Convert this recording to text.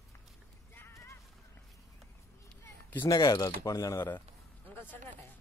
किसने कहा था तू पानी लेने का रहा? अंकल सर ने कहा।